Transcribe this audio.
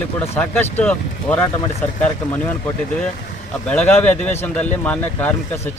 ಕೂಡ ಸಾಕಷ್ಟು ಹೋರಾಟ ಮಾಡಿ ಸರ್ಕಾರಕ್ಕೆ ಮನವಿಯನ್ನು ಕೊಟ್ಟಿದ್ವಿ. ಆ ಬೆಳಗಾವಿ ಅಧಿವೇಶನದಲ್ಲಿ ಮಾನ್ಯ ಕಾರ್ಮಿಕ ಸಚಿವ.